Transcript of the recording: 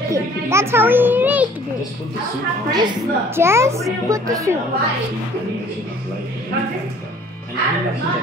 That's how we make it. Just put the suit on. Just put the suit. Animation applied to any character. An animation.